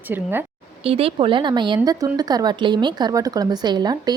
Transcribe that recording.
வச்சுருங்க. இதே போல் நம்ம எந்த துண்டு கருவாட்டிலையுமே கருவாட்டு குழம்பு செய்யலாம்.